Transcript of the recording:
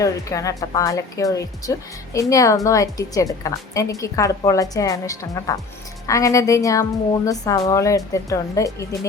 ഒഴിക്കുകയാണ് കേട്ടോ. പാലൊക്കെ ഒഴിച്ചു. ഇനി അതൊന്ന് വറ്റിച്ചെടുക്കണം. എനിക്ക് കടുപ്പമുള്ള ചായയാണ് ഇഷ്ടം കേട്ടോ. അങ്ങനെ ഇത് ഞാൻ 3 സവോള എടുത്തിട്ടുണ്ട്. ഇതിനെ.